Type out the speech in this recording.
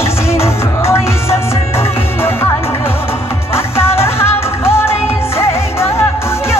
이제는 더 이상 슬픔이여 안녕. 왔다간 한 번의 인생아.